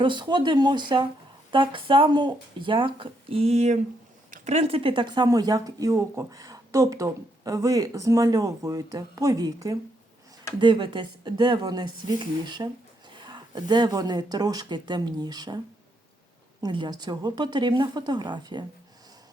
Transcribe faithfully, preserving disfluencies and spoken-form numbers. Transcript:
Розходимося так само, як і, в принципі, так само, як і око. Тобто ви змальовуєте повіки, дивитесь, де вони світліше, де вони трошки темніше. Для цього потрібна фотографія.